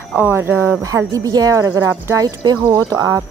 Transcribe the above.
और हेल्दी भी है। और अगर आप डाइट पे हो तो आप।